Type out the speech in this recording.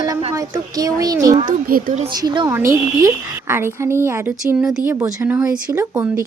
হয়তো কেউই নেই, কিন্তু ভেতরে ছিল অনেক ভিড়। আর এখানে এই অ্যারো চিহ্ন দিয়ে বোঝানো হয়েছিল কোন দিক।